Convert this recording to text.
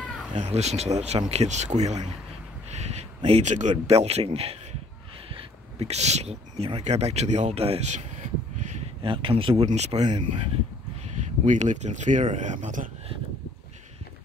Yeah, listen to that, some kid squealing. Needs a good belting. Big, you know, go back to the old days. Out comes the wooden spoon. We lived in fear of our mother.